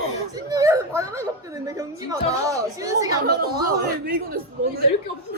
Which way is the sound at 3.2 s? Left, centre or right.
Right.